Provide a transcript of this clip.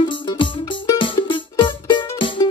(no speech)